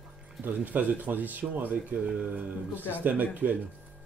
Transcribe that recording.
Dans une phase de transition avec le système actuel.